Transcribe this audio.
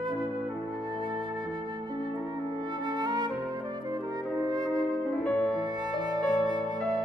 (no speech)